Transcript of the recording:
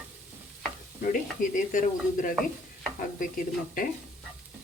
ನೋಡಿ, ಇದೇ ಥರ ಉದುದ್ರಾಗಿ ಆಗಬೇಕಿದು ಮೊಟ್ಟೆ.